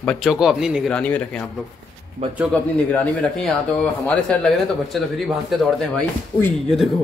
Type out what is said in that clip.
बच्चों को अपनी निगरानी में रखें आप लोग, बच्चों को अपनी निगरानी में रखें। यहाँ तो हमारे साइड लग रहे हैं तो बच्चे तो फिर ही भागते दौड़ते हैं भाई। उई ये देखो।